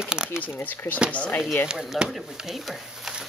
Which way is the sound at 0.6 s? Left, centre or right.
Left.